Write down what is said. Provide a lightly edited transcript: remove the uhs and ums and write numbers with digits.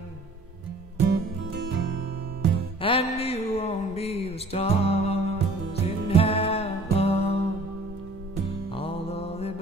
And you won't be the stars in heaven, although they